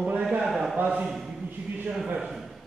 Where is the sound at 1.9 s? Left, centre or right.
Centre.